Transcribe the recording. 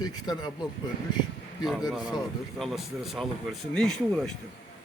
İki tane ablam ölmüş. Diğerleri Allah rahmet sağdır. eylesin. Allah sizlere sağlık versin. Ne işle uğraştın?